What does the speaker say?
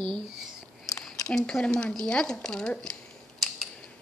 And put them on the other part.